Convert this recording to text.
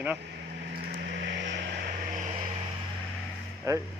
เนาะ เอ้ย